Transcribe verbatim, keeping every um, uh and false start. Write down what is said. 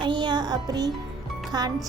અહીંયા આપણી ખાંડ.